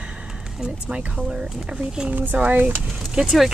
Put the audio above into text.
And it's my color and everything, so I get to